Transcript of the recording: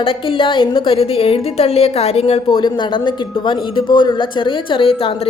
നടക്കില്ല എന്ന് കരുതി എഴുതിത്തള്ളിയ കാര്യങ്ങൾ പോലും നടന്നു കിട്ടുവാൻ ഇതുപോലുള്ള ചെറിയ ചെറിയ താന്ത്രിക.